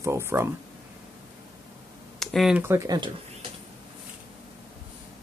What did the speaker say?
From, and click enter.